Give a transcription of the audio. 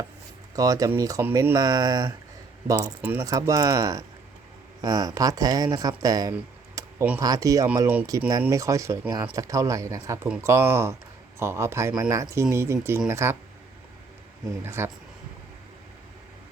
ก็จะมีคอมเมนต์มา บอกผมนะครับว่า พระแท้นะครับ แต่ องค์พระที่เอามาลงคลิปนั้นไม่ค่อยสวยงามสักเท่าไหร่นะครับ ผมก็ขออภัยมาณที่นี้จริง ๆนะครับ นี่นะครับ